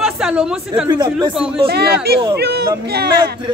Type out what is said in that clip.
Salomo. Et puis napesi mbote encore na maître.